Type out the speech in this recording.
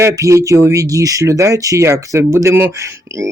П'єтіо відішлю, да? Чи як це? Будемо.